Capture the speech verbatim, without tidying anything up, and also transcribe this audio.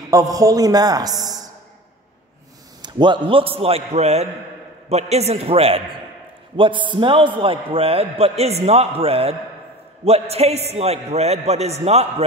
of Holy Mass. What looks like bread, but isn't bread. What smells like bread, but is not bread. What tastes like bread, but is not bread.